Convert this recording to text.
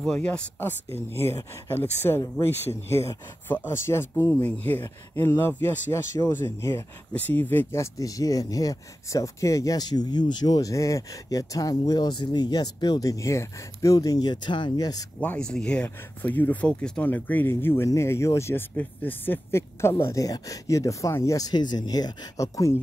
Yes, us in here. Acceleration here. For us, yes, booming here. In love, yes, yes, yours in here. Receive it, yes, this year in here. Self-care, yes, you use yours here. Your time wisely, yes, building here. Building your time, yes, wisely here. For you to focus on the great in you and there. Yours, your specific color there. You define, yes, his in here. A queen.